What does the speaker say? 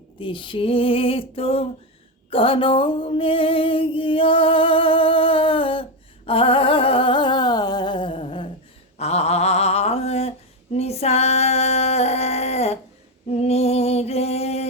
তৃষিত কাননে গিয়া আ আ নিসা নি রে।